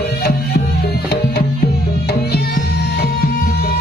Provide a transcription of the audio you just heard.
(no speech)